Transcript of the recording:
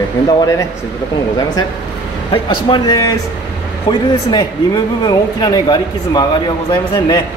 フェンダー割れね、そういったところもございません。はい、足回りです。ホイールですね、リム部分大きなね、ガリ傷曲がりはございませんね。